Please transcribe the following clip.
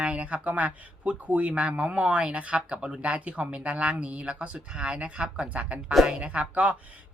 นะครับ ก็มาพูดคุยมาเม้าท์มอยนะครับกับอรุณได้ที่คอมเมนต์ด้านล่างนี้ แล้วก็สุดท้ายนะครับ ก่อนจากกันไปนะครับ ก็